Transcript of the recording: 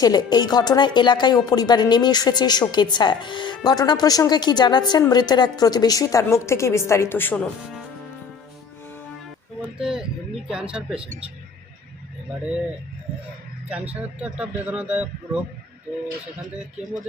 ছেলে। এই ঘটনায় এলাকায় ও পরিবারে নেমে এসেছে শোকের ছায়া। ঘটনা প্রসঙ্গে কি জানাচ্ছেন মৃতের এক প্রতিবেশী, তার মুখ থেকে বিস্তারিত শুনুন। বলতে এমনি ক্যান্সার পেশেন্ট ছিল। এবারে ক্যান্সারের তো একটা বেদনাদায়ক রোগ, তো সেখান থেকে কেমো।